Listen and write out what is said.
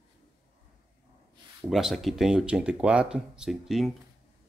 O braço aqui tem 84 centímetros.